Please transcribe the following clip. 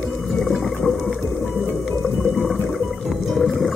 (no speech)